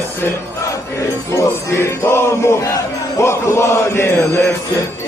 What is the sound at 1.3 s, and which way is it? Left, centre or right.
Chant, left.